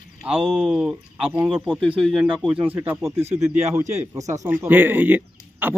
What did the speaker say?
ଆଉ ଆପଣଙ୍କର ପ୍ରତିଶ୍ରୁତି ଯେନ୍ଟା କହୁଛନ୍, ସେଟା ପ୍ରତିଶ୍ରୁତି ଦିଆ ହଉଛେ ପ୍ରଶାସନ ତରଫରୁ?